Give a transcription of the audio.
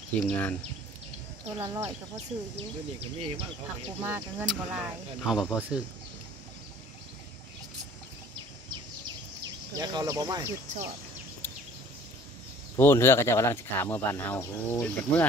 ทีมงาน ตัวละ 100 ก็พอซื้ออยู่ หากผู้มาก็เงินบ่หลาย เฮาบ่พอซื้อ ยาเขาละบ่ไหม สุดยอด พู้นเฮือเขาเจ้ากำลังสิข้ามเมือบ้านเฮา พู้น บัดเมือ